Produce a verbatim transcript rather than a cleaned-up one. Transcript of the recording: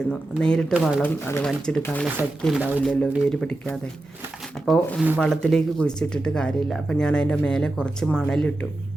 നേരിട്ട് വളം അത് വലിച്ചെടുക്കാനുള്ള ശക്തി ഉണ്ടാവില്ലല്ലോ വേര് പിടിക്കാതെ. അപ്പോൾ വളത്തിലേക്ക് കുഴിച്ചിട്ടിട്ട് കാര്യമില്ല. അപ്പം ഞാൻ അതിന്റെ മേലെ കുറച്ച് മണലിട്ടു.